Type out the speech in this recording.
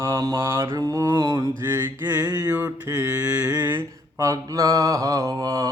আমার মন জেগে ওঠে পাগলা হাওয়া।